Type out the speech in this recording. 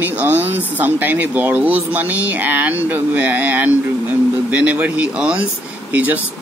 He earns, sometimes he borrows money, and whenever he earns, he just